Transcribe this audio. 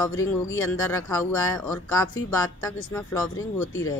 Flowering होगी, अंदर रखा हुआ है और काफ़ी बाद तक इसमें फ्लावरिंग होती रहे।